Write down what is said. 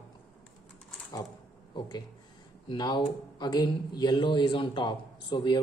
Up. Okay, now again yellow is on top, so we have